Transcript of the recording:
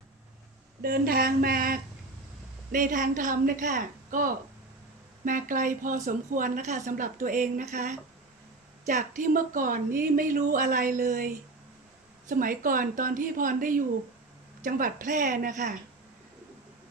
เดินทางมา ในทางธรรมนะคะก็ มาไกลพอสมควรนะคะสำหรับตัวเองนะคะ จากที่เมื่อก่อนนี่ไม่รู้อะไรเลย สมัยก่อนตอนที่พรได้อยู่ จังหวัดแพร่นะคะ